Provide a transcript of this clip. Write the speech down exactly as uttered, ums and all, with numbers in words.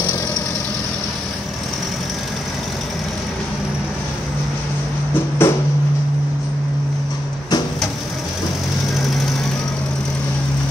(no speech)